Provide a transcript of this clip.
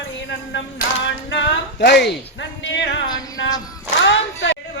நன்னம் நாண்ணாம் தை. நன்னே நாண்ணாம் ஆம்.